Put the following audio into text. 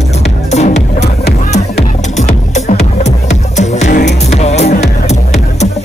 The rain falls.